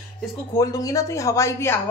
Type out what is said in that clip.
इसको खोल दूंगी ना तो ये हवा भी।